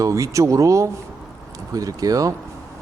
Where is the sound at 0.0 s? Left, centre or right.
Right.